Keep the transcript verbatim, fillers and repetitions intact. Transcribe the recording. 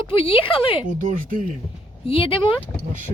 Поїхали? Подожди. Їдемо. Машина.